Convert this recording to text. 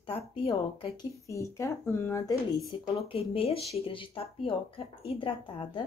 Tapioca, que fica uma delícia. Coloquei meia xícara de tapioca hidratada.